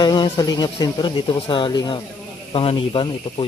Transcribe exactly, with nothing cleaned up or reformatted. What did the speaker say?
Tayo ngayon sa Lingap Center, dito po sa Lingap Panganiban. Ito po.